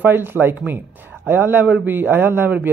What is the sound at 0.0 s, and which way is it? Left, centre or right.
A man's voice, right.